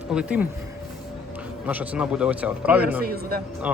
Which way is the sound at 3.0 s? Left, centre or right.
Right.